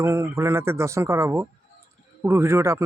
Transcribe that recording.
এবং ভোলেনাথের দর্শন করাবো। পুরো ভিডিওটা আপনার।